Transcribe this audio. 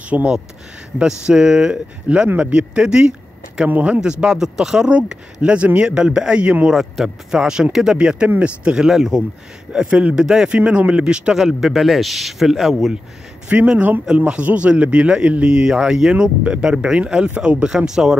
خصومات. بس لما بيبتدي كمهندس بعد التخرج لازم يقبل بأي مرتب، فعشان كده بيتم استغلالهم في البداية. في منهم اللي بيشتغل ببلاش في الأول، في منهم المحظوظ اللي بيلاقي اللي يعينه ب40,000 أو ب45.